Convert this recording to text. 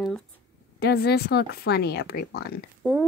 Does this look funny, everyone?